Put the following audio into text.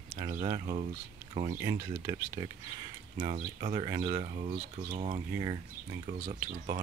Out of that hose going into the dipstick. Now the other end of that hose goes along here and goes up to the bottom.